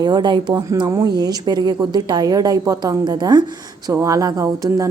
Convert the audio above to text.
Tired అయిపోతున్నాము, age పెరిగే కొద్దీ tired అయిపోతాం కదా, సో అలాగ అవుతుంది.